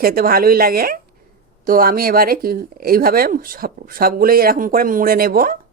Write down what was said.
খেতে ভালোই লাগে। তো আমি এবারে এইভাবে সবগুলোই এরকম করে মুড়ে নেব।